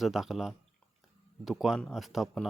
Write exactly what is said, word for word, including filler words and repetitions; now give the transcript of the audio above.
दाखला, दुकान आस्थापना.